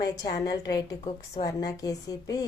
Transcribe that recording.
My channel try to cook Swarna KCP.